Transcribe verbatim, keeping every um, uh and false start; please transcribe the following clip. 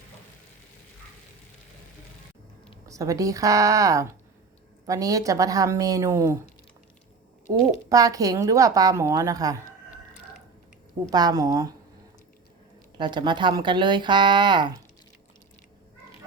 สวัสดีค่ะ วันนี้จะมาทำเมนู อุปลาเข็งหรือว่าปลาหมอนะคะ อุปลาหมอ เราจะมาทำกันเลยค่ะ